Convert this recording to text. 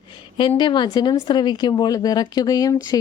എന്റെ വചനം ശ്രവിക്കുമ്പോൾ വിറയ്ക്കുകയും.